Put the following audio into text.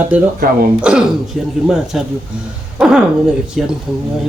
ดเลยเนาะ ครับผม เขียนขึ้นมาชัดอยู่ นี่ก็เขียน